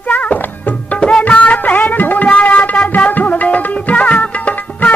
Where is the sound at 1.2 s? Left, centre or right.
Left.